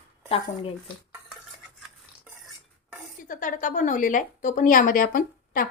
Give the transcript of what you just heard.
टाकून घ्यायचं. मिरचीचा तडका बनवलेला आहे तो पण यामध्ये आपण टाकून.